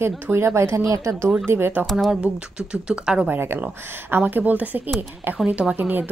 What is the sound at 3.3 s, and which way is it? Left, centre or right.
Speech, right.